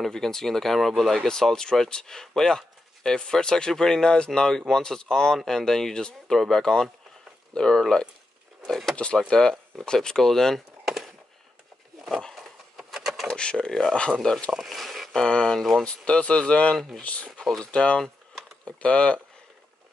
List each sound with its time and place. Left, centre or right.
0.0 s speech: centre
8.9 s speech: left; by 11.1 s centre
12.4 s a sound: centre
13.3 s speech: centre
13.7 s speech: centre
15.1 s speech: centre